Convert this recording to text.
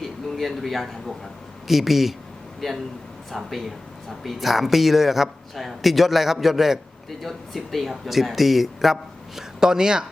โรงเรียนดุริยางค์ทหารบกครับ กี่ปี เรียน 3 ปีครับ3 ปี 3 ปีเลยเหรอครับ ใช่ครับ ติดยศอะไรครับยศแรก ติดยศ10 ตรีครับยศแรก 10 ตรีครับ ตอนนี้